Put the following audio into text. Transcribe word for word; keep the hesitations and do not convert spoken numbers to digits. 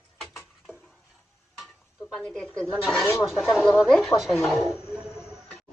তো পানিটা অ্যাড করে দিলাম। এখন আমি মশলাটা ভালোভাবে কষাই নেব।